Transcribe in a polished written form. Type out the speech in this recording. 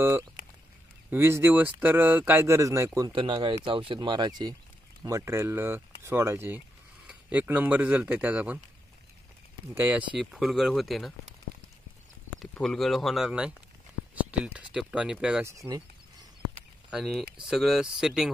20 दिवस तर काय गरज नाही कोणतं नागाळीचं औषध मारायची, मटेरियल सोडायची. एक नंबर रिझल्ट आहे त्याचा पण. काही अशी फुलगळ होते ना, ती फुलगळ होणार नाही स्टिल्ट स्टेप्टो आणि पेगासिसने, आणि सगळं सेटिंग.